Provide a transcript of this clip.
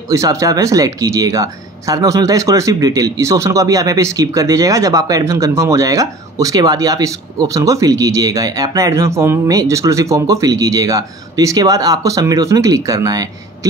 हिसाब से आप यहाँ सेलेक्ट कीजिएगा। साथ में उसमें मिलता है स्कॉलरशिप डिटेल, इस ऑप्शन को अभी आप यहाँ पे स्किप कर दीजिएगा। जब आपका एडमिशन कंफर्म हो जाएगा उसके बाद ही आप इस ऑप्शन को फिल कीजिएगा, अपना एडमिशन फॉर्म में जो स्कॉलरशिप फॉर्म को फिल कीजिएगा। तो इसके बाद आपको सबमिट ऑप्शन में क्लिक करना है।